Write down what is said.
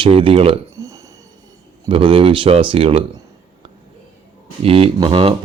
നിഷേധികൾ, ബഹുദൈവ വിശ്വാസികൾ ഈ.